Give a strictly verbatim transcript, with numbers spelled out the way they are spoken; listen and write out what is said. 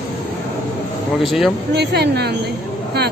¿Cómo que se llama? Luis Fernández.